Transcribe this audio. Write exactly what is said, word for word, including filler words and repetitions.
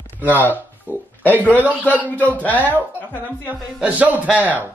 Nah. Hey, girl, don't touch me with your towel. Okay, let me see your face. That's your towel.